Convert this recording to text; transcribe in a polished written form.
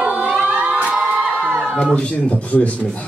나머지 CD는 다 부수겠습니다.